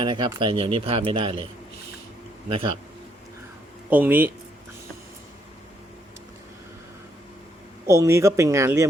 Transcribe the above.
นะครับใส่เหนียวนี่พลาดไม่ได้เลย นะครับ องค์นี้ก็เป็นงานเลี่ยม